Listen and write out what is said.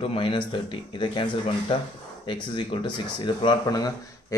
To minus 30. இதை cancel பண்ணிட்டா x is equal to 6. இதை ப்ளாட் பண்ணுங்கள்.